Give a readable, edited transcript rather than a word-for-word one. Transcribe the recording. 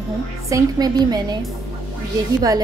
हूँ। सिंक में भी मैंने यही वाला।